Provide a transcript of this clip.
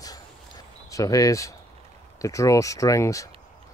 So here's the drawstrings.